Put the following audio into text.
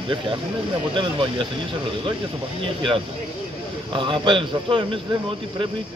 Δεν φτιάχνουν, με αποτέλεσμα οι ασθενείς έρχονται εδώ και στο Παχύνι έχει ράτσες. Απέναντι σε αυτό, εμείς λέμε ότι πρέπει.